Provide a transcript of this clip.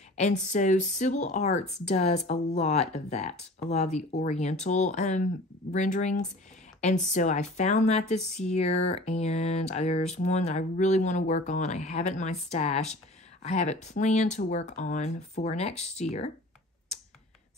And so Sybil Arts does a lot of that, a lot of the Oriental renderings. And so I found that this year, and there's one that I really want to work on. I have it in my stash. I have it planned to work on for next year.